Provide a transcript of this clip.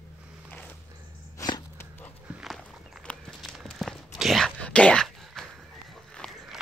Geh, geh!